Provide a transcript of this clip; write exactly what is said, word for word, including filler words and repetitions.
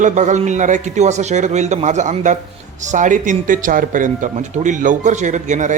बघायला मिळणार आहे. किती वाजता शर्यत होईल? तर माझा अंदाज साडेतीन ते चारपर्यंत, म्हणजे थोडी लवकर शर्यत घेणार आहे.